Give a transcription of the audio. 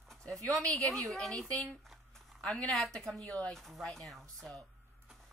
So if you want me to give you anything, I'm gonna have to come to you, like, right now, so.